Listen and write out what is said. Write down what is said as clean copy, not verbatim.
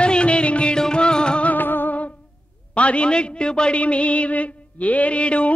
நெருங்கிடுவார். 18 படி மீது ஏறிடும்.